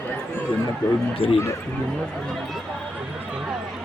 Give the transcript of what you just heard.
இது என்ன கோயில்னு தெரியல.